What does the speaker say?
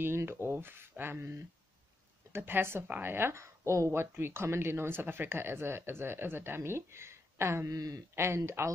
Weaned off the pacifier, or what we commonly know in South Africa as a dummy. And I'll